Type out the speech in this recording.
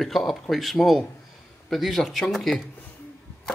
Be cut up quite small, but these are chunky.